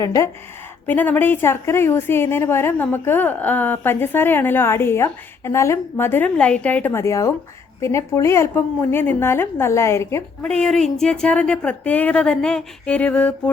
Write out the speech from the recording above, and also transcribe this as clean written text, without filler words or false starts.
ഉണ്ട്. പിന്നെ നമ്മുടെ ഈ ശർക്കര യൂസ് ചെയ്യുന്നതിന് പകരം നമുക്ക് പഞ്ചസാരയാണെങ്കിലും ആഡ് ചെയ്യാം. എന്നാലും മധുരം ലൈറ്റായിട്ട് മതിയാവും. പിന്നെ പുളി അല്പം മുന്നേ നിന്നാലും നല്ലതായിരിക്കും. നമ്മുടെ ഈ ഒരു ഇഞ്ചി അച്ചാറിന്റെ പ്രത്യേകത തന്നെ എരിവ്,